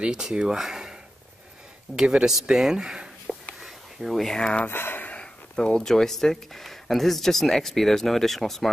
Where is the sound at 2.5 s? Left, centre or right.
Centre.